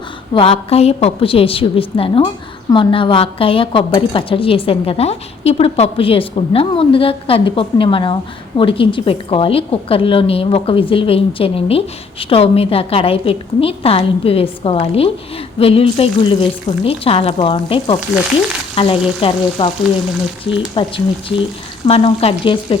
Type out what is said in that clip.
వాక్కాయ పప్పు చేసి చూపిస్తున్నాను. మొన్న వాక్కాయ కొబ్బరి పచ్చడి చేశాను కదా, ఇప్పుడు పప్పు చేసుకుంటున్నాం. ముందుగా కందిపప్పుని మనం ఉడికించి పెట్టుకోవాలి. కుక్కర్లోని ఒక విజిల్ వేయించానండి. స్టవ్ మీద కడాయి పెట్టుకుని తాలింపు వేసుకోవాలి. వెల్లుల్లిపాయ గుళ్ళు వేసుకోండి, చాలా బాగుంటాయి పప్పులోకి. అలాగే కరివేపాకు, ఎండుమిర్చి, పచ్చిమిర్చి మనం కట్ చేసి.